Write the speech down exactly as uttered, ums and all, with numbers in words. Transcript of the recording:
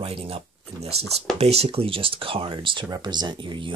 Writing up in this. It's basically just cards to represent your unit.